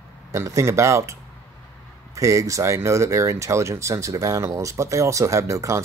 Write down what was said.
And the thing about pigs, I know that they're intelligent, sensitive animals, but they also have no